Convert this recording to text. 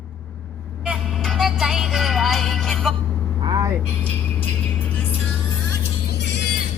แต่ใจเอื่อยคิดว่า ไป